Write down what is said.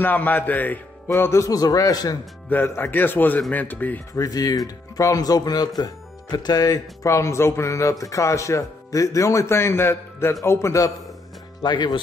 Not my day. Well, this was a ration that I guess wasn't meant to be reviewed. Problems opening up the pate, problems opening up the kasha. The only thing that opened up like it was